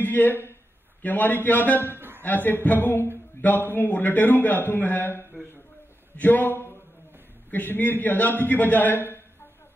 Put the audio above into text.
लीजिए कि हमारी क़यादत ऐसे ठगों, डाकुओं और लुटेरों के हाथों में है जो कश्मीर की आज़ादी की बजाय।